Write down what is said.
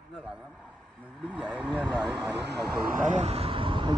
Nó lạnh lắm. Mình đứng dậy nghe lời thầy ngồi thiền cái á.